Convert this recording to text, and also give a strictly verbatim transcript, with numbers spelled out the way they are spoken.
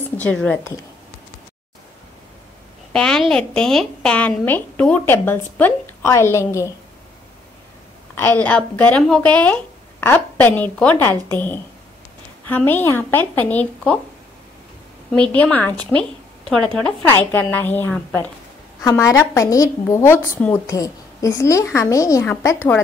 ज़रूरत है। पैन लेते हैं, पैन में to tablespoon oil लेंगे। ऑयल अब गर्म हो गया है। अब पनीर को डालते हैं। हमें यहाँ पर पनीर को मीडियम आंच में थोड़ा थोड़ा फ्राई करना है। यहाँ पर हमारा पनीर बहुत स्मूथ है, इसलिए हमें यहाँ पर थोड़ा।